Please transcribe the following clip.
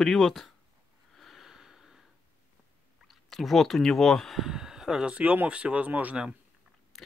Привод. Вот у него разъемы всевозможные.